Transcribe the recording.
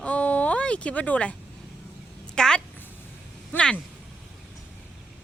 โอ้ยคิดว่าดูอะไร กัด นั่น